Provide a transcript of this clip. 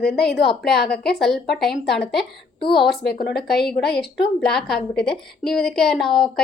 ಇದು ಅಪ್ಲೈ ಆಗೋಕ್ಕೆ ಸ್ವಲ್ಪ ಟೈಮ್ ತಾಣುತ್ತೆ, 2 ಅವರ್ಸ್ ಬೇಕು. ನೋಡಿ, ಕೈ ಕೂಡ ಎಷ್ಟು ಬ್ಲ್ಯಾಕ್ ಆಗಿಬಿಟ್ಟಿದೆ. ನೀವು ಇದಕ್ಕೆ ನಾವು ಕೈ.